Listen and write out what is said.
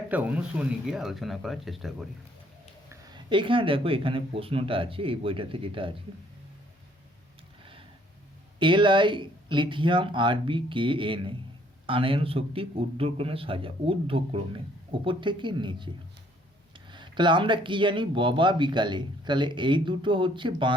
একটা অনুশীলনী গিয়ে আলোচনা করার চেষ্টা করি। এইখানে দেখো, এখানে প্রশ্নটা আছে, এই বইটাতে যেটা আছে, Li lithium Rb K Na, আনয়ন শক্তি ঊর্ধ্বক্রমে সাজা, ঊর্ধ্বক্রমে উপর থেকে নিচে। তাহলে আমরা কি জানি, বাবা বিকালে, তাহলে এই দুটো হচ্ছে বাঁ।